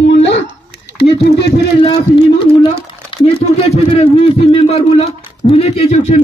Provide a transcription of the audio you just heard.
ངུན་ལ། ངས་ཐུགས་རྗེ་ཆེ་རེ་ལ་དྭགས་སི་མི་མང་ངུན་ལ། ངས་ཐུགས་རྗེ་ཆེ་རེ་VC མེམ་བར་ངུན་ལ། ཝི་ལེཇ་ཨེ་ཇུ་ཀེ་ཤན།